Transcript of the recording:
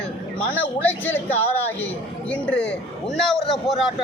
மன உளைச்சலுக்கு ஆளாகி இன்று உண்ணாவிரத போராட்டம்.